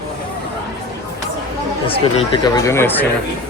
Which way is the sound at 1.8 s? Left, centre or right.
Centre.